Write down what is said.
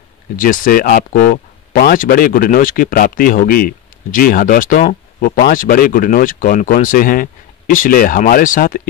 जिससे आपको 5 बड़े गुड न्यूज़ की प्राप्ति होगी। जी हाँ दोस्तों, वो 5 बड़े गुड न्यूज़ कौन कौन से हैं, इसलिए हमारे साथ।